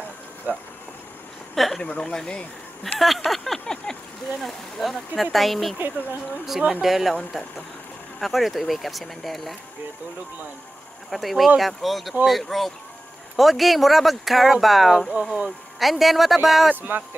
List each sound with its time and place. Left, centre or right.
0.5 s speech: right
1.5 s speech: centre
1.8 s speech: centre
2.8 s speech: centre
3.2 s a sound: centre
4.4 s speech: centre
6.8 s speech: centre
8.2 s speech: centre
11.1 s speech: centre